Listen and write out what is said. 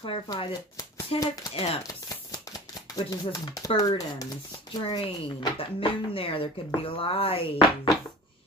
Clarify the Ten of Imps, which is this burden, strain. That moon there, there could be lies.